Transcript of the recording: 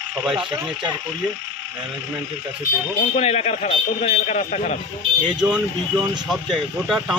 সবাই সিগনেচার করিয়ে ম্যানেজমেন্টের কাছে দেবো। কোন কোন এলাকার খারাপ, কোন কোন এলাকার রাস্তা খারাপ? এজন বিজন সব জায়গায়, গোটা টাউন।